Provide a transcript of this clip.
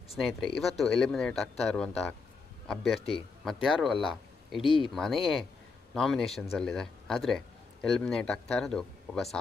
ಸ್ನೇಹಿತರೆ, ಇವತ್ತು ಎಲಿಮಿನೇಟ್ ಆಗ್ತಾ ಇರುವಂಥ ಅಭ್ಯರ್ಥಿ ಮತ್ತಾರೂ ಅಲ್ಲ, ಇಡೀ ಮನೆಯೇ ನಾಮಿನೇಷನ್ಸಲ್ಲಿದೆ. ಆದರೆ ಎಲಿಮಿನೇಟ್ ಆಗ್ತಾ ಇರೋದು ಒಬ್ಬ.